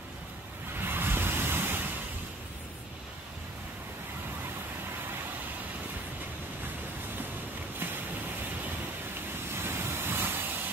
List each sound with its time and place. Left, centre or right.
0.7 s vehicle: right
9.6 s waves: right